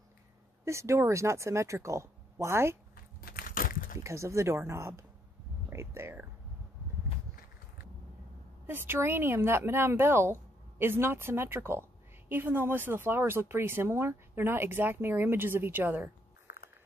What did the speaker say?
This door is not symmetrical. Why? Because of the doorknob right there. This geranium that Madame Belle is not symmetrical. Even though most of the flowers look pretty similar, they're not exact mirror images of each other.